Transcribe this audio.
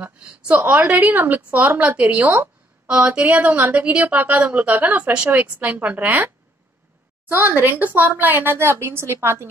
So already நம்மளுக்கு formula தெரியும். தெரியாதவங்க அந்த வீடியோ பார்க்காதவங்களுக்காக நான் ஃப்ரெஷ்ஷாக எக்ஸ்பிளைன் பண்ணுறேன். ஸோ அந்த ரெண்டு ஃபார்முலா என்னது அப்படின்னு சொல்லி பார்த்தீங்க.